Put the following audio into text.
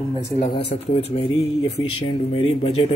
वैसे लगा सकते हो। It's very efficient, very budget.